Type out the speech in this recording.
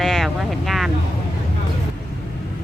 แล้วเมื่อเห็นงาน